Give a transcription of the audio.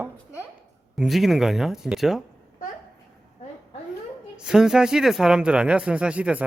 네? 움직이는 거 아니야? 진짜? 안 움직여. 선사시대 사람들 아니야? 선사시대.